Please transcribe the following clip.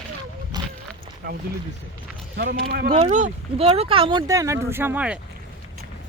কামড় দিছে। গরু গরু কামড় দেয় না, ঢুসা মারে।